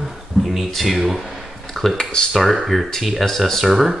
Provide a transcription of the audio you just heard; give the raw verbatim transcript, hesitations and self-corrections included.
You need to click start your T S S server.